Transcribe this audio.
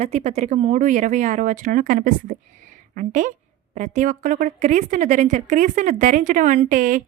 గలతీ పత్రిక 3:26 వచనంలో కనిపిస్తుంది. అంటే ప్రతి ఒక్కరు కూడా క్రీస్తుని ధరించారు. క్రీస్తుని ధరించడం అంటే